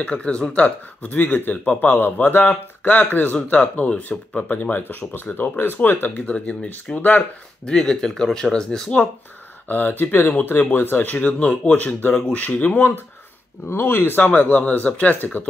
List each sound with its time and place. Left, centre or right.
0.0 s speech: centre; by 6.2 s left
6.2 s speech: left
7.6 s speech: centre
9.7 s speech: left